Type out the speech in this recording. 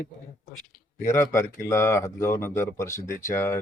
13 तारखेला हदगाव नगर परिषदेच्या.